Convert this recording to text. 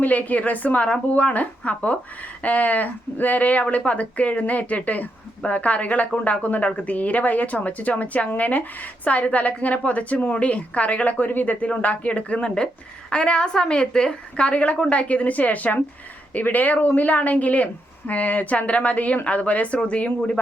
റൂമിലേക്ക് ഡ്രസ്സ് മാറാൻ പോവാണ്. അപ്പോൾ നേരെ അവൾ പതുക്കെ എഴുന്നേറ്റിട്ട് കറികളൊക്കെ ഉണ്ടാക്കുന്നുണ്ട്. അവൾക്ക് തീരെ വയ്യ, ചുമച്ച് ചുമച്ച് അങ്ങനെ സാരി തലക്ക് ഇങ്ങനെ പുതച്ച് മൂടി കറികളൊക്കെ ഒരു വിധത്തിൽ ഉണ്ടാക്കിയെടുക്കുന്നുണ്ട്. അങ്ങനെ ആ സമയത്ത് കറികളൊക്കെ ഉണ്ടാക്കിയതിന് ശേഷം ഇവിടെ റൂമിലാണെങ്കിൽ ചന്ദ്രമതിയും അതുപോലെ ശ്രുതിയും കൂടി.